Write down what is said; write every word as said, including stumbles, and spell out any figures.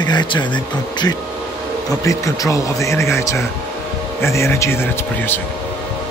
And then complete, complete control of the Innagator and the energy that it's producing.